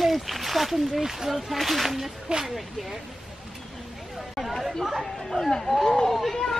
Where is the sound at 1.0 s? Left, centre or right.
Centre.